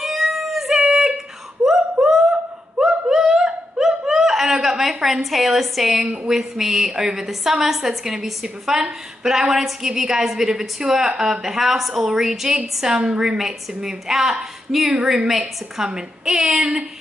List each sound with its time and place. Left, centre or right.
0.0 s a sound: centre
2.9 s laughter: centre
4.7 s a woman's voice: centre
12.5 s a woman's voice: centre